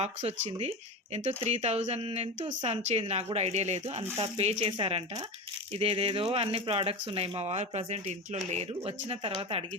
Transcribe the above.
Box వచ్చింది. ఎంతో 3000 ఎంతో సమ్ చేంజ్, నాకు కూడా ఐడియా లేదు. అంత పే చేశారంట. ఇదేదేదో అన్ని ప్రోడక్ట్స్ ఉన్నాయి. మా వారు ప్రజెంట్ ఇంట్లో లేరు, వచ్చిన తర్వాత అడిగి.